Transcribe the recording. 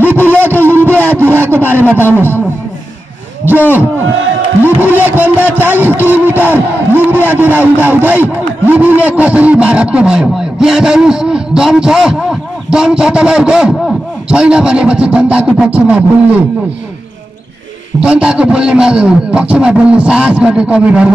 लिपुलेख लिम्बियाधुराको बारेमा जानुहोस्, जो लिपुलेखभन्दा 40 किलोमिटर लिम्बियाधुरा हुँदा हुँदै लिपुलेख कसरी भारतको भयो, त्यहाँ जानुहोस्। दम छ, दम छ तपाईँहरूको? छैन भनेपछि जनताको पक्षमा बोल्ने, जनताको बोल्नेमा पक्षमा बोल्ने साहस गर्ने कमेन्टहरू।